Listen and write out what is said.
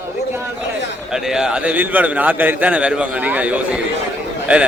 அப்படியா? அதை வில்பாடு ஆக்கள் தானே வருவாங்க. நீங்கள் யோசிக்கிறீங்க. என்ன?